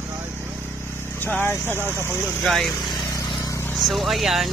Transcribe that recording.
Char, sana all kapuyo drive. So ayan.